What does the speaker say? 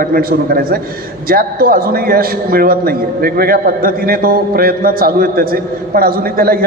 Department सुरू करायचं आहे, ज्यात तो अजूनही यश मिळवत नाही आहे. वेगवेगळ्या पद्धतीने तो प्रयत्न चालू आहेत त्याचे, पण अजूनही त्याला यश.